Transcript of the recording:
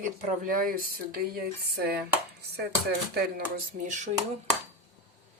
Відправляю сюди яйце. Все це ретельно розмішую.